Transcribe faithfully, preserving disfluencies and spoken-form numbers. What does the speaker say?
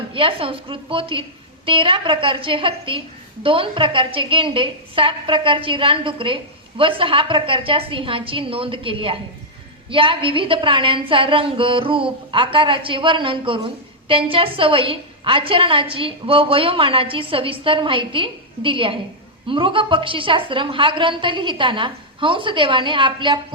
या संस्कृत पोथीत तेरा प्रकारचे हत्ती, दोन प्रकारचे गेंडे, सात प्रकारची रानडुकरे व सहा प्रकारच्या सिंहाची नोंद केली आहे. या विविध प्राण्यांचा रंग, रूप, आकाराचे वर्णन करून त्यांच्या सवयी, आचरणाची व वयोमानाची सविस्तर माहिती दिली आहे. मृग पक्षीशास्त्रम हा ग्रंथ लिहिताना हंसदेवाने आपल्या.